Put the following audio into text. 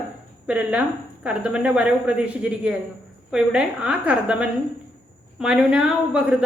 ഇവരെല്ലാം കർദമന്റെ വരവ് പ്രതീക്ഷിച്ചിരിക്കുകയായിരുന്നു. അപ്പോൾ ഇവിടെ ആ കർദമൻ മനുനാ ഉപഹൃത.